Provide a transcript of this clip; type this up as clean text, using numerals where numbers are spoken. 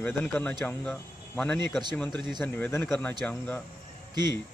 निवेदन करना चाहूँगा, माननीय कृषि मंत्री जी से निवेदन करना चाहूँगा कि।